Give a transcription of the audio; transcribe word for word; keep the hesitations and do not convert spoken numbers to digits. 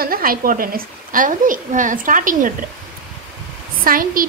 வந்து ஹைப்போட்டனஸ், அதாவது starting letter. Sign.